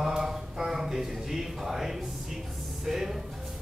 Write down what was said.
Turn, change, 5, 6, 7.